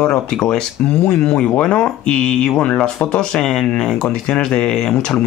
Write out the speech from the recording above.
Óptico es muy muy bueno y bueno, las fotos en condiciones de mucha